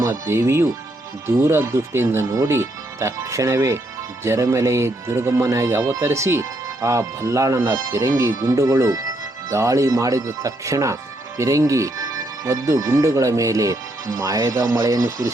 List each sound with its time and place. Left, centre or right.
0.0 s speech: right